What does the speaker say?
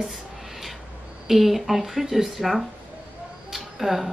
Et en plus de cela,